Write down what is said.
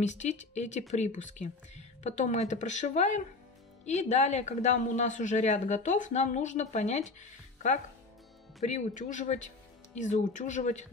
Вместить эти припуски. Потом мы это прошиваем. И далее, когда у нас уже ряд готов, нам нужно понять, как приутюживать и заутюживать.